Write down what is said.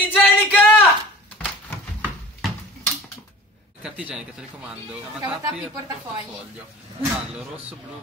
Igienica! Carta igienica, telecomando, cavatappi e portafoglio. Giallo, rosso, blu.